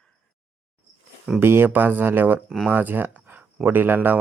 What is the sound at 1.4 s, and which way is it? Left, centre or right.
A man's voice, right.